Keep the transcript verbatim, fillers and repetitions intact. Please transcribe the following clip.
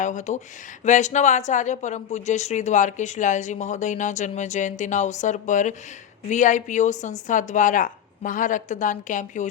હતો. વૈષ્ણવ આચાર્ય પરમ પૂજ્ય શ્રી દ્વારકેશ લાલજી મહોદયના જન્મ જયંતિના અવસર પર વીઆઈપીઓ સંસ્થા દ્વારા મહારક્તદાન કેમ્પ.